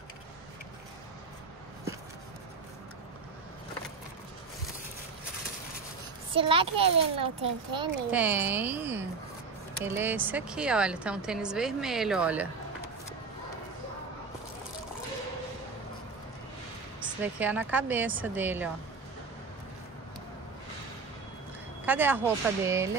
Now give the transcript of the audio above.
Será que ele não tem tênis? Tem. Ele é esse aqui, olha. Tem um tênis vermelho, olha. Esse daqui é na cabeça dele, ó. Cadê a roupa dele?